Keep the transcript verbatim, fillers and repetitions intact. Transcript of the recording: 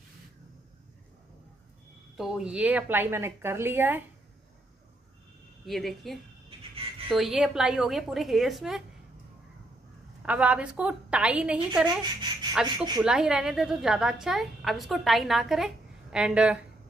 तो ये अप्लाई मैंने कर लिया है, ये देखिए। तो ये अप्लाई हो गया पूरे हेयर्स में। अब आप इसको टाई नहीं करें, आप इसको खुला ही रहने दें तो ज़्यादा अच्छा है। आप इसको टाई ना करें। एंड।